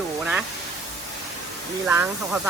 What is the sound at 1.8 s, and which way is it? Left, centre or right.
Speech, centre.